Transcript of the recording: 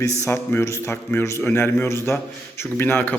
Biz satmıyoruz, takmıyoruz, önermiyoruz da. Çünkü bina